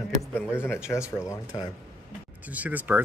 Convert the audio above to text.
People have been losing at chess for a long time. Did you see this bird?